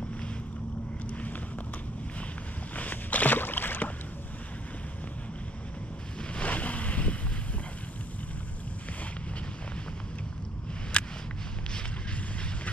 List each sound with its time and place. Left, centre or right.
2.7 s boat: left
6.3 s boat: left
10.9 s a sound: left